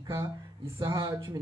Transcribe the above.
Isaha 10.